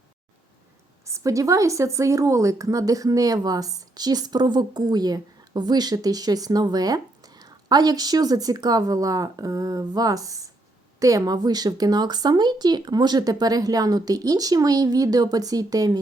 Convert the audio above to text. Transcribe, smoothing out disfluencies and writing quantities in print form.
Сподіваюся, цей ролик надихне вас чи спровокує вишити щось нове. А якщо зацікавила вас тема вишивки на оксамиті, можете переглянути інші мої відео по цій темі.